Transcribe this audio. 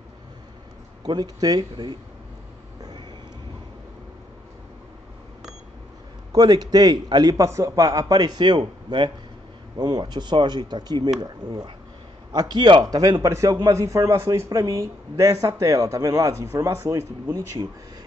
Conectei, peraí. Conectei, ali passou, apareceu, né? Vamos lá, deixa eu só ajeitar aqui melhor, vamos lá. Aqui, ó, tá vendo? Apareceu algumas informações pra mim dessa tela, tá vendo lá? As informações, tudo bonitinho.